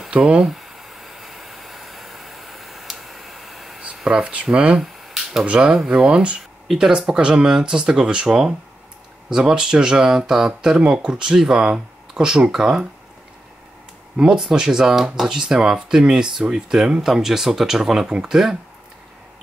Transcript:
Tu. Sprawdźmy. Dobrze, wyłącz. I teraz pokażemy, co z tego wyszło. Zobaczcie, że ta termokurczliwa koszulka mocno się zacisnęła w tym miejscu i w tym, tam gdzie są te czerwone punkty.